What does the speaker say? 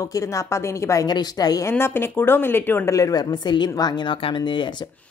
നോക്കിയിരുന്നു. അപ്പോൾ അതെനിക്ക് ഭയങ്കര ഇഷ്ടമായി. എന്നാൽ പിന്നെ കുഡോ മില്ലറ്റ് കൊണ്ടുള്ളൊരു വെർമിസെല്ലി വാങ്ങി നോക്കാമെന്ന് വിചാരിച്ചു.